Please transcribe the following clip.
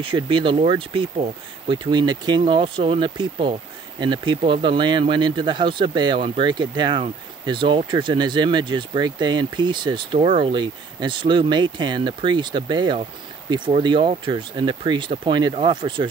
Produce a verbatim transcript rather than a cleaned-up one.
Should be the Lord's people, between the king also and the people. And the people of the land went into the house of Baal and brake it down. His altars and his images brake they in pieces thoroughly, and slew Mattan the priest of Baal before the altars. And the priest appointed officers.